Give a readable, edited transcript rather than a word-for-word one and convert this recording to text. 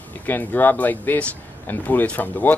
You can grab like this and pull it from the water.